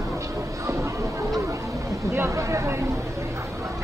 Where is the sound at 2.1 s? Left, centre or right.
Right.